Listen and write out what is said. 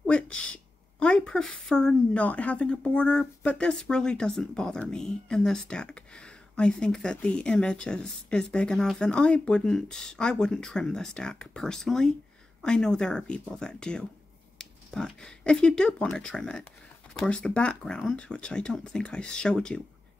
Which I prefer not having a border, but this really doesn't bother me in this deck. I think that the image is big enough, and I wouldn't trim this deck personally. I know there are people that do. But if you did want to trim it, of course the background, which I don't think I showed you,